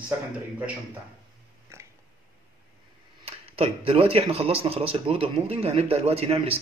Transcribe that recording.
Secondary impression بتاعنا. طيب دلوقتي إحنا خلصنا خلاص ال border molding، هنبدا دلوقتي نعمل.